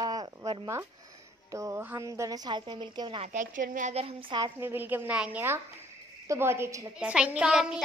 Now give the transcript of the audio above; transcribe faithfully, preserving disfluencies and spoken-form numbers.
वर्मा। तो हम दोनों साथ में मिलके बनाते हैं। एक्चुअल में अगर हम साथ में मिलके बनाएंगे ना तो बहुत ही अच्छा लगता है। फाइनली।